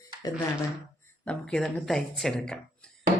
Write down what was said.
എന്താണ്, നമുക്കിതങ്ങ് തയ്ച്ചെടുക്കാം.